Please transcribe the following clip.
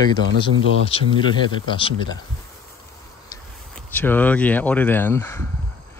여기도 어느 정도 정리를 해야 될 것 같습니다. 저기에 오래된